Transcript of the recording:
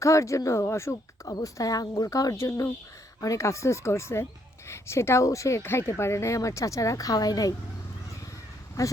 খাওয়ার জন্য, অসুখ অবস্থায় আঙ্গুর খাওয়ার জন্য অনেক আফসোস করছে, সেটাও সে খাইতে পারে নাই, আমার চাচারা খাওয়ায় নাই।